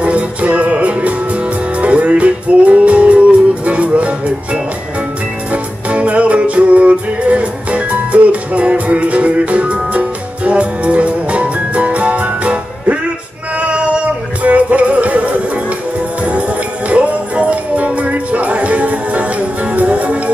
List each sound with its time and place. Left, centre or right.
0.0 s music: right